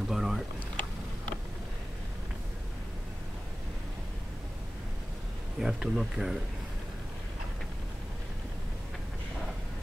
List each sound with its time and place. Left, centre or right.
0.1 s boat: centre
5.6 s speech: centre